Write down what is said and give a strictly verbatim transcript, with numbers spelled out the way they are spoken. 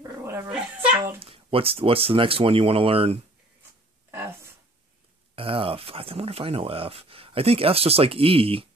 Or whatever it's called. What's what's the next one you want to learn? F. F. I wonder if I know F. I think F's just like E.